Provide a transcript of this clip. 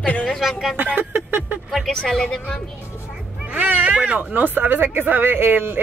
Pero les va a encantar porque sale de mami. Bueno, no sabes a qué sabe.